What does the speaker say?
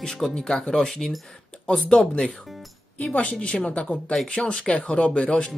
i szkodnikach roślin ozdobnych. I właśnie dzisiaj mam taką tutaj książkę Choroby roślin.